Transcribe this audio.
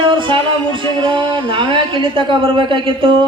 ಅವ್ರು ಸಾಲ ಮುಡ್ಸಿದ್ರ ನಾವ್ಯಾಕೆ ಇಲ್ಲಿ ತಕ ಬರ್ಬೇಕಾಗಿತ್ತು?